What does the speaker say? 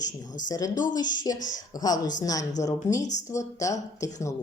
Середовище, галузь знань виробництво та технології.